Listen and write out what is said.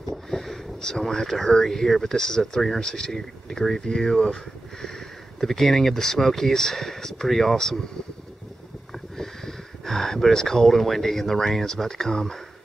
So I'm gonna have to hurry here, but this is a 360-degree view of the beginning of the Smokies. It's pretty awesome. But it's cold and windy and the rain is about to come.